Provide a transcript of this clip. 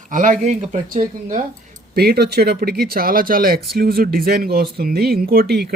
అలాగే ఇంకా ప్రత్యేకంగా పీట వచ్చేటప్పటికి చాలా చాలా ఎక్స్క్లూజివ్ డిజైన్గా వస్తుంది. ఇంకోటి ఇక్కడ.